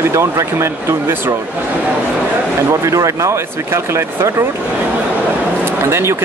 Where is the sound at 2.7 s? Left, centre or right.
Right.